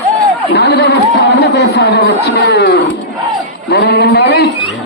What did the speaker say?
నాలుగవ స్థానంలో కొనసాగవచ్చు. దూరంగా ఉండాలి.